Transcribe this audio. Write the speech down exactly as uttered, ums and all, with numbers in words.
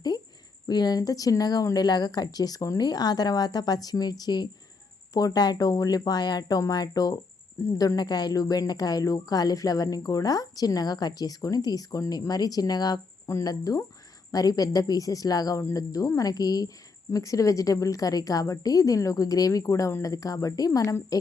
వీలైనంత చిన్నగా ఉండేలాగా కట్ చేసుకోండి. ఆ తర్వాత పచ్చిమిర్చి, పొటాటో, ఉల్లిపాయ, టొమాటో, దొండకాయలు, బెండకాయలు, కాలీఫ్లవర్ని కూడా చిన్నగా కట్ చేసుకొని తీసుకోండి. మరీ చిన్నగా ఉండద్దు, మరీ పెద్ద పీసెస్ లాగా ఉండొద్దు. మనకి mixed vegetable curry కాబట్టి దీనిలోకి గ్రేవీ కూడా ఉండదు కాబట్టి మనం.